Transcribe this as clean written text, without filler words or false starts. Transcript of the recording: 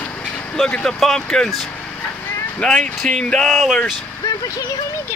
Look at the pumpkins. $19. Grandpa, can you help me get